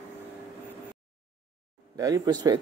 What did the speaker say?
Dari perspektif